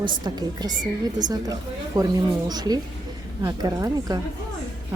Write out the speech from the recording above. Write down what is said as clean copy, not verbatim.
Ось такий красивий дозатор в формі мушлі, кераміка.